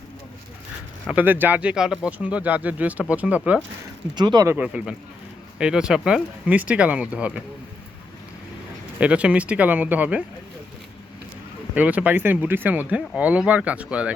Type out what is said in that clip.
আপনাদের যার যে কালারটা পছন্দ, যার যে ড্রেসটা পছন্দ, আপনারা দ্রুত অর্ডার করে ফেলবেন। এটা হচ্ছে আপনার মিষ্টি কালার মধ্যে হবে। এটা হচ্ছে মিষ্টি কালার মধ্যে হবে। এগুলো হচ্ছে পাকিস্তানি বুটিক্সের মধ্যে অল ওভার কাজ করা।